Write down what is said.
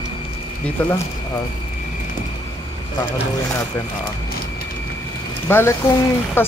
Dito lang. Hahaluin natin. Bale, kung